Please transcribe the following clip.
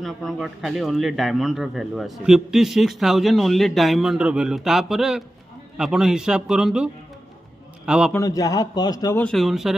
ଆପଣଙ୍କର ଖାଲି only ଡାଇମଣ୍ଡର value ଆସିବ। 56,000 ଓନ୍ଲି ଡାଇମଣ୍ଡର ଭ୍ୟାଲୁ। ତାପରେ ଆପଣ ହିସାବ କରନ୍ତୁ, ଆଉ ଆପଣ ଯାହା କଷ୍ଟ ହେବ ସେଇ ଅନୁସାରେ।